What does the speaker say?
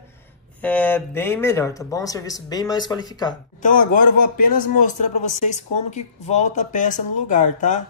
é bem melhor, tá bom? Um serviço bem mais qualificado. Então agora eu vou apenas mostrar para vocês como que volta a peça no lugar, tá?